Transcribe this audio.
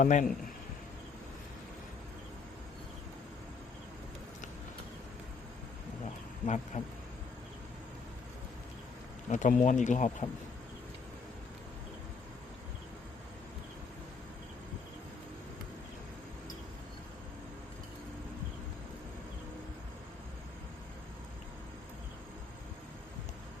แน่น มัดครับ แล้วก็ม้วนอีกรอบครับ